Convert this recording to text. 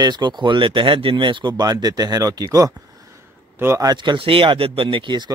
इसको खोल लेते हैं, दिन में इसको बांध देते हैं रॉकी को। तो आजकल से ही आदत बनने की इसको।